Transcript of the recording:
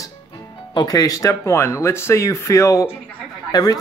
Okay, step one. Let's say you feel